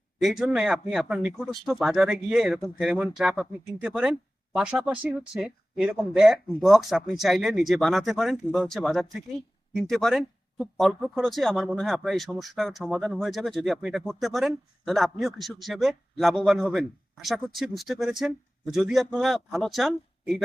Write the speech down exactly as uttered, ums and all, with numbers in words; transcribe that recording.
এই জন্য আপনি আপনার নিকটস্থ বাজারে গিয়ে এরকম ফেরোমন ট্র্যাপ আপনি কিনতে পারেন। পাশাপাশি হচ্ছে এরকম বক্স আপনি চাইলে নিজে বানাতে পারেন কিংবা হচ্ছে বাজার থেকেই কিনতে পারেন। খুব অল্প খরচে আমার মনে হয় আপনার এই সমস্যাটার সমাধান হয়ে যাবে। যদি আপনি এটা করতে পারেন তাহলে আপনিও কৃষক হিসেবে লাভবান হবেন। আশা করছি বুঝতে পেরেছেন। যদি আপনারা ভালো চান এই।